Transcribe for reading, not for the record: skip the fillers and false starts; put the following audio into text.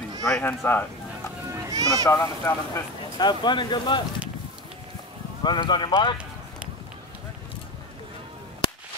Right hand side. Gonna start on the sound of the pistol. Have fun and good luck. Runners on your mark.